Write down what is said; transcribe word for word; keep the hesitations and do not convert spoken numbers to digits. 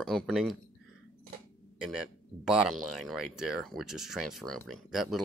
Opening, and that bottom line right there, which is transfer opening. That little